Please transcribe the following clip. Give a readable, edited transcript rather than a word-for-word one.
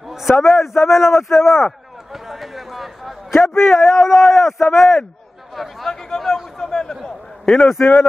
סמן, סמן למצלמה! קפי, היה או לא היה? סמן! הנה הוא סימן.